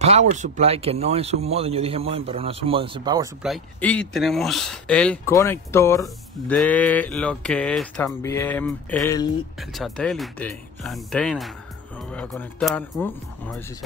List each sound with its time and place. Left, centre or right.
0.0 s speech: centre
3.4 s speech: centre